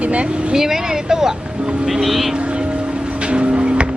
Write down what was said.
กินไหมมีไหมในตู้อ่ะ ไม่มี